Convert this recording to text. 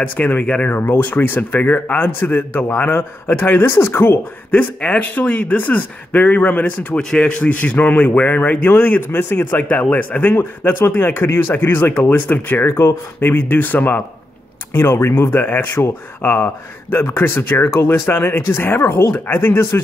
Scan that we got in her most recent figure onto the Dellana attire. This is cool. This is very reminiscent to what she's normally wearing, right? The only thing it's missing, it's like that list. I think that's one thing I could use. I could use like the list of Jericho, maybe do some, you know, remove the actual the Chris of Jericho list on it and just have her hold it. I think this